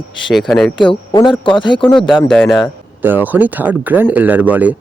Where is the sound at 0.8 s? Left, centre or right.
Left.